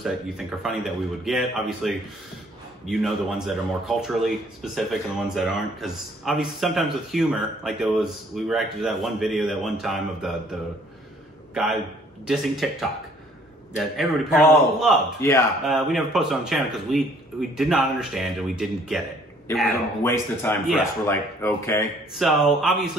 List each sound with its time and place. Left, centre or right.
0.0 s speech: centre
5.3 s speech: centre
11.5 s a man's voice: centre